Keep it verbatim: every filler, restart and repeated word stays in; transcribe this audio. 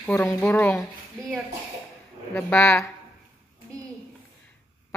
Burung-burung. Bird. Lebah. Bee.